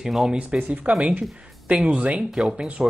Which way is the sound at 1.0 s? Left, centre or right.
Right.